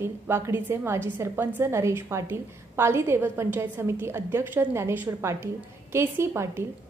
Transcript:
वाकडीचे माजी सरपंच नरेश पाटील, पाली देवद पंचायत समिती अध्यक्ष ज्ञानेश्वर पाटील, KC Patil.